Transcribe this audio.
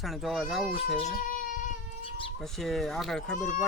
જોવા જવું છે, પછી આગળ ખબર પડે.